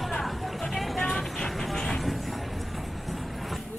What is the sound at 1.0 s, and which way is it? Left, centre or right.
Vehicle, centre.